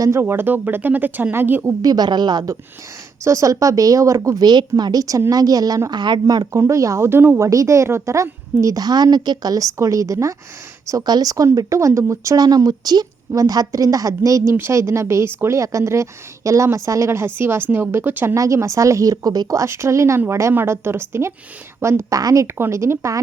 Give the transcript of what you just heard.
ಇಲ್ಲಾಂದರೆ ಒಡೆದೋಗ್ಬಿಡುತ್ತೆ ಮತ್ತು ಚೆನ್ನಾಗಿ ಉಬ್ಬಿ ಬರಲ್ಲ ಅದು. ಸೊ ಸ್ವಲ್ಪ ಬೇಯೋವರೆಗೂ ವೇಟ್ ಮಾಡಿ ಚೆನ್ನಾಗಿ ಎಲ್ಲನೂ ಆ್ಯಡ್ ಮಾಡಿಕೊಂಡು ಯಾವುದೂ ಒಡಿದೇ ಇರೋ ಥರ ನಿಧಾನಕ್ಕೆ ಕಲಿಸ್ಕೊಳ್ಳಿ ಇದನ್ನು. ಸೊ ಕಲಿಸ್ಕೊಂಡ್ಬಿಟ್ಟು ಒಂದು ಮುಚ್ಚಳನ ಮುಚ್ಚಿ ಒಂದು 10ರಿಂದ 15 ನಿಮಿಷ ಇದನ್ನು ಬೇಯಿಸ್ಕೊಳ್ಳಿ. ಯಾಕಂದರೆ ಎಲ್ಲ ಮಸಾಲೆಗಳ ಹಸಿ ವಾಸನೆ ಹೋಗಬೇಕು, ಚೆನ್ನಾಗಿ ಮಸಾಲೆ ಹೀರ್ಕೋಬೇಕು. ಅಷ್ಟರಲ್ಲಿ ನಾನು ವಡೆ ಮಾಡೋದು ತೋರಿಸ್ತೀನಿ. ಒಂದು ಪ್ಯಾನ್ ಇಟ್ಕೊಂಡಿದ್ದೀನಿ. ಪ್ಯಾನ್.